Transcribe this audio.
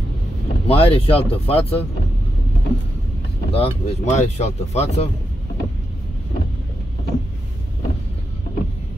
Mai are și altă față. Da? Deci mai are și altă față.